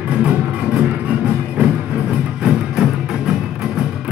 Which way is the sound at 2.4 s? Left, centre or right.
Centre.